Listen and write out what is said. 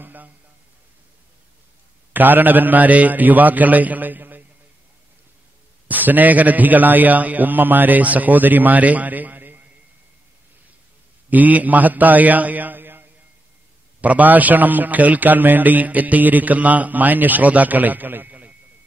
കാരണവന്മാരെ, യുവാക്കളെ, സ്നേഹനിധികളായ ഉമ്മമാരെ, സഹോദരിമാരെ, ഈ മഹത്തായ പ്രഭാഷണം കേൾക്കാൻ വേണ്ടി എത്തിയിരിക്കുന്ന മാന്യ ശ്രോതാക്കളെ,